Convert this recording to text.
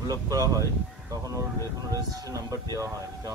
Develop করা হয় তখন ওর কোনো রেজিস্ট্রেশন নাম্বার দেওয়া হয়নি।